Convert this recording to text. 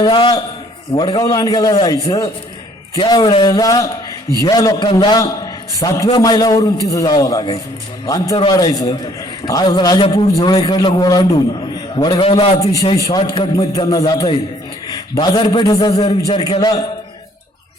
वडगाव लांडग्याला जायचं त्यावेळेला ह्या लोकांना सातव्या मैलावरून तिथं जावं लागायचं, अंतर वाढायचं. आज राजापूर जवळकडलं ओलांडून वडगावला अतिशय शॉर्टकटमध्ये त्यांना जाता येईल. बाजारपेठेचा जर विचार केला.